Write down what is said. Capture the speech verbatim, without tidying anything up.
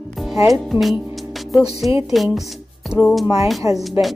Help me to see things through my husband.